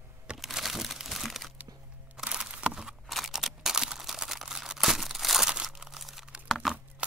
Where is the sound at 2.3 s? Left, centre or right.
Right.